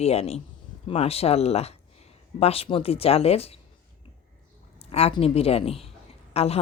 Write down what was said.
বিরিয়ানি, মাশাআল্লাহ, বাসমতি চালের আখনি বিরিয়ানি।